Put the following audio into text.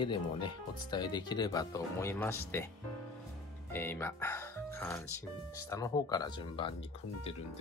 でもね、お伝えできればと思いまして、今、下半身、下の方から順番に組んでるんで。